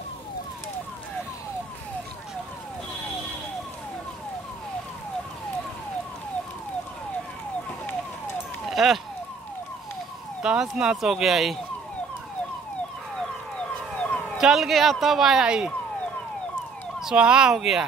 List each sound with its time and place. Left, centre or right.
8.6 s police car: centre
10.4 s speech: centre
13.6 s emergency vehicle: centre
14.4 s speech: centre
17.0 s speech: centre